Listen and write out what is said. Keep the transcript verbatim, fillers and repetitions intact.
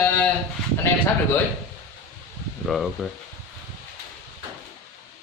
Anh em sáu triệu rưỡi. Rồi ok.